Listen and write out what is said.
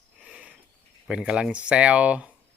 เพิ่นกำลังแซว